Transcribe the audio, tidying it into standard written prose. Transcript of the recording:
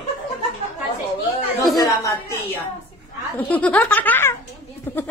No será Matías. Ah, bien.